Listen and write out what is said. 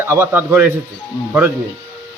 আবার তাঁত ঘরে এসেছে, খরচ নেই।